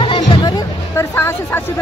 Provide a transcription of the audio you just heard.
ଏନ୍ତା କରି ତୋର ଶାଶୁ।